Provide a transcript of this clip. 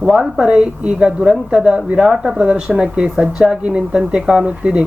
ವಾಲ್ಪರೈ ಈಗ ದುರಂತದ ವಿರಾಟ ಪ್ರದರ್ಶನಕ್ಕೆ ಸಜ್ಜಾಗಿ ನಿಂತಂತೆ ಕಾಣುತ್ತಿದೆ.